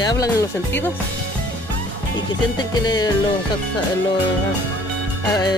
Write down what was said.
Hablan en los sentidos y que sienten que los